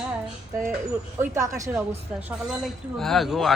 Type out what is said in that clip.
হ্যাঁ, তাই ওই তো আকাশের অবস্থা, সকালবেলা একটু হ্যাঁ গো।